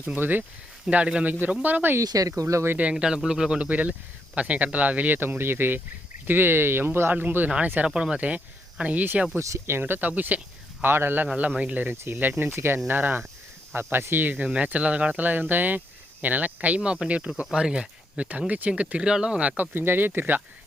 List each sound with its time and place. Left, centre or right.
0.2 s speech: right
0.9 s speech: centre
2.0 s speech: right
2.9 s speech: centre; by 7.5 s right
7.9 s speech: centre
9.6 s speech: right
10.8 s speech: right
11.5 s speech: right
11.9 s speech: right
14.4 s speech: right
19.7 s speech: right